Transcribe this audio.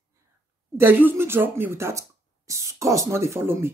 They use me, drop me without cause, not they follow me.